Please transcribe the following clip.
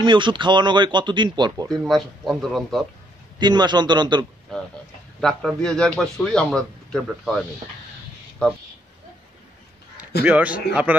কৃমি ওষুধ খাওয়ানো হয় কতদিন পর পর? 3 মাস অন্তর অন্তর। 3 মাস অন্তর অন্তর। হ্যাঁ হ্যাঁ, ডাক্তার দিয়ে যায় একবার সুই, আমরা ট্যাবলেট খাওয়াই নিই। ভিউয়ার্স, আপনারা।